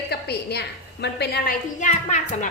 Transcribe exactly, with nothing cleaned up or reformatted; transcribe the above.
กะปิเนี่ยมันเป็นอะไรที่ยากมากสำหรับ